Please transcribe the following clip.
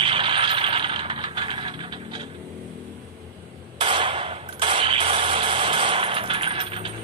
(no speech)